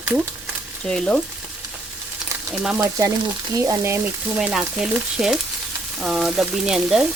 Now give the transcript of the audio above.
જોઈ લો, એમાં મરચાંની ભૂકી અને મીઠું મેં નાખેલું જ છે ડબ્બીની અંદર.